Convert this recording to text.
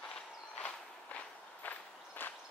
(no speech)